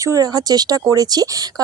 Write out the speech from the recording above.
রাখার চেষ্টা করেছি।